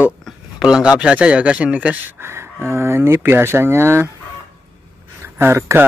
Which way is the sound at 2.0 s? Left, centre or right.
Right.